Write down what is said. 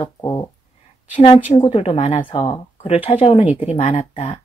있었고 친한 친구들도 많아서 그를 찾아오는 이들이 많았다.